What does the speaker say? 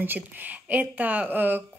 Значит, это